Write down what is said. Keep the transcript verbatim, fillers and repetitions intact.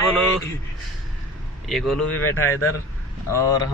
बोलो। ये गोलू भी बैठा है इधर और।